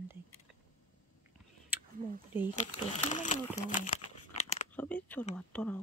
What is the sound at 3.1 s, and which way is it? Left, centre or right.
Speech, centre.